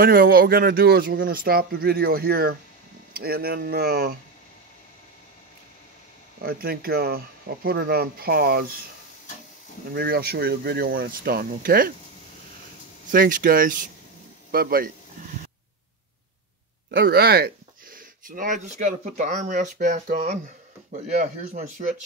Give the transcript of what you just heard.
Anyway, what we're going to do is we're going to stop the video here, and then I think I'll put it on pause, and maybe I'll show you the video when it's done, okay? Thanks, guys. Bye-bye. All right. So now I just got to put the armrest back on. But yeah, here's my switch.